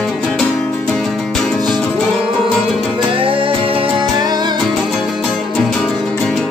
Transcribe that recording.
It's one man.